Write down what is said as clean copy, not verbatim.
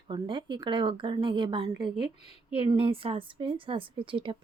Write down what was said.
ಈ ಕಡೆ ಒಗ್ಗರಣೆಗೆ ಬಾಣಲೆಗೆ ಎಣ್ಣೆ, ಸಾಸಿವೆ, ಸಾಸಿವೆ ಚಿಟಪಟ.